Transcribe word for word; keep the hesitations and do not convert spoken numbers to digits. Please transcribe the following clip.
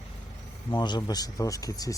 Може би ще трошки ці.